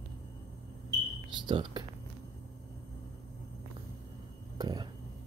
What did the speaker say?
Stuck. Okay.